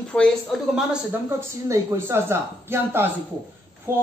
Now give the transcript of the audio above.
Phrase ꯑꯗꯨꯒ ꯃꯥꯅ ꯁꯤꯗ ꯑꯃꯈꯛ ꯁꯤꯖꯤꯟꯅꯩꯀꯣ ꯏꯆꯥ ꯆꯥ ꯒ꯭ꯌꯥꯟ ꯇꯥꯁꯤꯀꯣ.